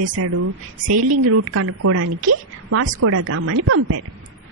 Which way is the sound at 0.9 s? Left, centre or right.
Right.